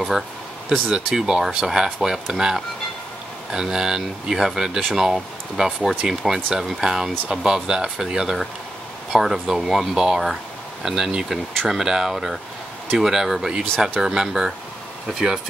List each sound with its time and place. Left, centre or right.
0.8 s speech: centre